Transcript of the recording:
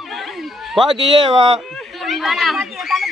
Twagi Eva.